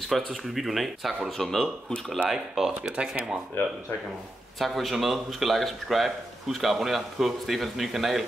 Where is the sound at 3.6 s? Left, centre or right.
Left.